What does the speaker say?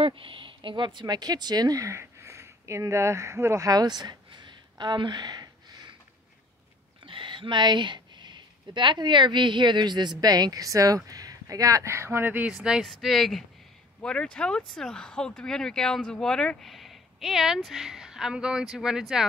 And go up to my kitchen in the little house. The back of the RV here, there's this bank. So I got one of these nice big water totes that'll hold 300 gallons of water, and I'm going to run it down.